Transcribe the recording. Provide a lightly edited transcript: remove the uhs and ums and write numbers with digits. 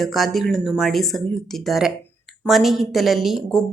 ಖಾದ್ಯಗಳನ್ನು ಮಾಡಿ ಸವಿಯುತ್ತಿದ್ದಾರೆ. ಮನೆ ಹಿತ್ತಲಲ್ಲಿ.